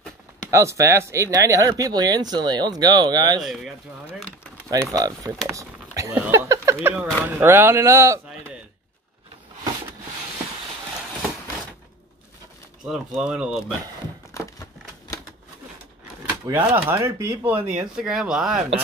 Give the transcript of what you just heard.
That was fast. 80, 90, 100 people here instantly. Let's go, guys. Really? We got to 100? 95, pretty close. Well, we don't round it up. Round it up. Excited. Let's let them flow in a little bit. We got 100 people in the Instagram Live. Let's